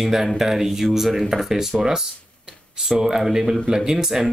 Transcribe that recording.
The entire user interface for us. So available plugins, and